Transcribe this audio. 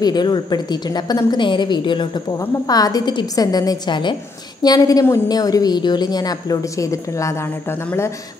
വീഡിയോയിൽ ഉൾപ്പെടുത്തിയിട്ടുണ്ട്. അപ്പോൾ നമുക്ക് നേരെ വീഡിയോയിലോട്ട് പോകാം. അപ്പോൾ ആദ്യത്തെ ടിപ്സ് എന്താണെന്ന് വെച്ചാൽ, ഞാനിതിന് മുന്നേ ഒരു വീഡിയോയിൽ ഞാൻ അപ്ലോഡ് ചെയ്തിട്ടുള്ളതാണ് കേട്ടോ. നമ്മൾ